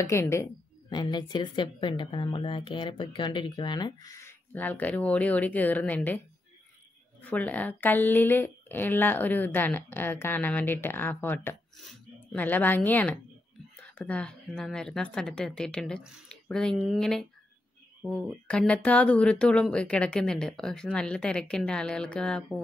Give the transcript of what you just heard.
ഒക്കെ ഉണ്ട്. നല്ല ഇച്ചിരി സ്റ്റെപ്പ് ഉണ്ട്. അപ്പം നമ്മൾ കയറി പൊയ്ക്കൊണ്ടിരിക്കുവാണ്. എല്ലാ ആൾക്കാരും ഓടി ഓടി കയറുന്നുണ്ട്. ഫുൾ കല്ലിൽ ഉള്ള ഒരു ഇതാണ് കാണാൻ വേണ്ടിയിട്ട്. ആ ഫോട്ടോ നല്ല ഭംഗിയാണ്. അപ്പോൾ ഇതാ എന്നാ നിരന്ന സ്ഥലത്ത് എത്തിയിട്ടുണ്ട്. ഇവിടെ ഇങ്ങനെ കണ്ണെത്താ ദൂരത്തോളം കിടക്കുന്നുണ്ട്. പക്ഷെ നല്ല തിരക്കുണ്ട് ആളുകൾക്ക്. ആ.